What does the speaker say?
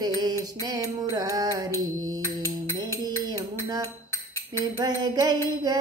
कृष्ण मुरारी, मेरी यमुना में बह गई।